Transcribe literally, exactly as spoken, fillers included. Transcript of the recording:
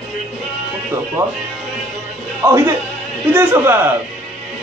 What the fuck? Oh, he did. He did survive.